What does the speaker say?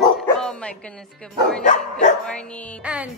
Oh my goodness, good morning, good morning. And